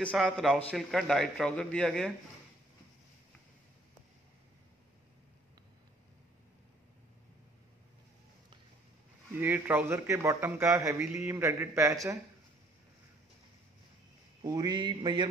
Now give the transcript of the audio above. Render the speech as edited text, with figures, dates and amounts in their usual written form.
के साथ राव सिल्क का डाइट ट्राउज़र दिया गया है। ये ट्राउज़र के बॉटम का heavily embroidered patch है। पूरी।